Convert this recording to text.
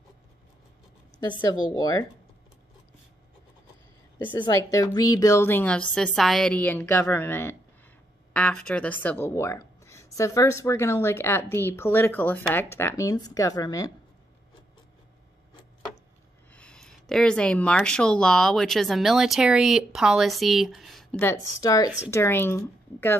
The Civil War. This is like the rebuilding of society and government after the Civil War. So first we're going to look at the political effect. That means government. There is a martial law, which is a military policy that starts during